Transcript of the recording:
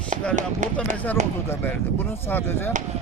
Kişiler yani burada mezar olduğu da belli. Bunun sadece